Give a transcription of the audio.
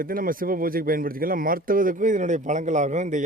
நம்ம சிவ பூஜைக்கு பயன்படுத்திக்கலாம். மருத்துவத்துக்கும் இதனுடைய பழங்களாகும். இந்த.